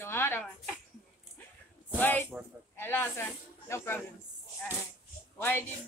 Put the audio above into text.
Another one. Why? Last one. Last one. No problem. Alright. Why did